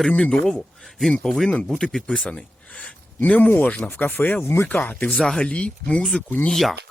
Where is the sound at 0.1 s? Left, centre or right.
Centre.